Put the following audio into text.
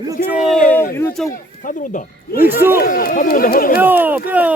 일루 쪽, 일루 쪽. 다 들어온다. 우익수. 다 들어온다. 다 들어온다. 빼요, 빼요.